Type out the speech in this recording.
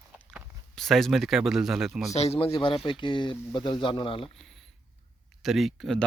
साईजमध्ये काय बदल झाला आहे तुम्हाला? साईजमध्ये बऱ्यापैकी बदल जाणून आला. तरी.